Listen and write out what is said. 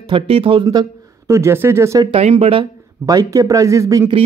30,000 तक। तो जैसे जैसे टाइम बढ़ा बाइक के प्राइजेस भी इंक्रीज।